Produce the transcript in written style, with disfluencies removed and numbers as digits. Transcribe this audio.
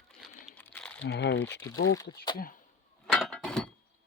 Гаечки, болточки.